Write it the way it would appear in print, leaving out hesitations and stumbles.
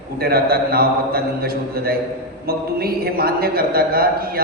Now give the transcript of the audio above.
कुठे राहतात, नाव, पत्ता, लिंग शोधलं जाईल. मग तुम्ही हे मान्य करता का की या